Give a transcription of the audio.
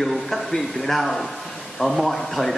Các vị tử đạo ở mọi thời.